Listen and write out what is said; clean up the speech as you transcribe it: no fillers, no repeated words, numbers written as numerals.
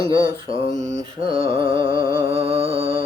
সংসার।